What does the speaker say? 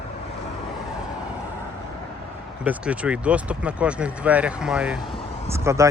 Безключовий доступ на кожних дверях має. Складання.